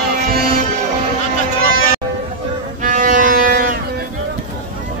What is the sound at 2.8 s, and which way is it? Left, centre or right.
Music, right.